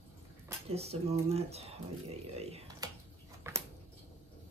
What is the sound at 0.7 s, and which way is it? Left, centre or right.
Speech, right.